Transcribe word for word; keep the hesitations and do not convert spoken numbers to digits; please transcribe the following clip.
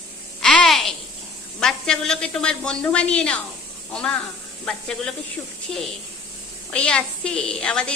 এই বাচ্চাগুলোকে তোমার বন্ধু বানিয়ে নাও। ওমা, বাচ্চাগুলোকে শুকছে, ওই আসছে আমাদের।